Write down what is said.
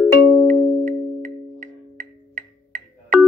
(no speech)